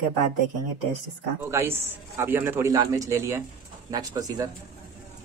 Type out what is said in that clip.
के बाद देखेंगे टेस्ट इसका। तो गाइस अभी हमने थोड़ी लाल मिर्च ले ली है। Next procedure.